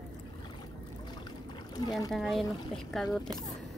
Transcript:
Ya andan ahí los pescadotes.